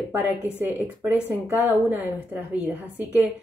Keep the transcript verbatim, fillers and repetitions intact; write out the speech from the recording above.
para que se exprese en cada una de nuestras vidas. Así que